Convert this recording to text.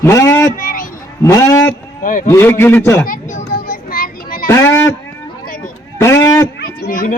मळ्यात मळ्यात एक गेली, चला. तळ्यात तळ्यात.